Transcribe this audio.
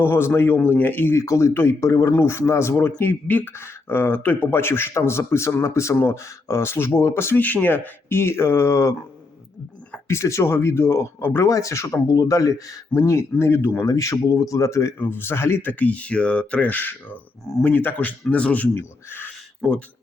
Ознайомлення, і коли той перевернув на зворотній бік, той побачив, що там написано службове посвідчення, і після цього відео обривається. Що там було далі, мені невідомо. Навіщо було викладати взагалі такий треш, мені також не зрозуміло. От.